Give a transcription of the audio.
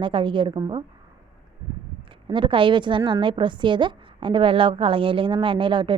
കഴുകിയെടുക്കുമ്പോൾ. എന്നിട്ട് കൈ വെച്ച് തന്നെ നന്നായി പ്രസ് ചെയ്ത് അതിന്റെ വെള്ളമൊക്കെ കളയുക. ഇല്ലെങ്കിൽ നമ്മൾ എണ്ണയിലോട്ട്.